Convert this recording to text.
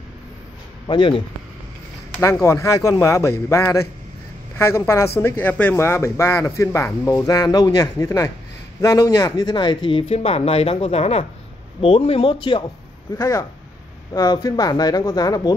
Bao nhiêu nhỉ? Đang còn hai con MA73 đây. Hai con Panasonic EP MA73 là phiên bản màu da nâu nhạt như thế này. Da nâu nhạt như thế này thì phiên bản này đang có giá là 41 triệu quý khách ạ. Phiên bản này đang có giá là